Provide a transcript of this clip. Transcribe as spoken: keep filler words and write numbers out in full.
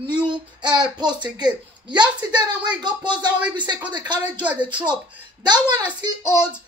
New uh, post again. Yesterday na when you go post that one, maybe say come dey carry joy dey drop. That one I see old.